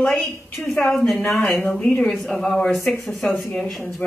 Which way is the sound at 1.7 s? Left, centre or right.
Centre.